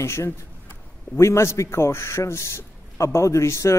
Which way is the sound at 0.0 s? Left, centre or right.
Left.